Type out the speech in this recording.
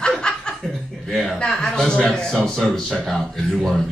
Yeah. Nah, I don't go Especially after there. self-service checkout and you want to.